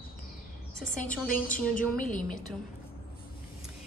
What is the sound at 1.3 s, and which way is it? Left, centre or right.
Speech, left.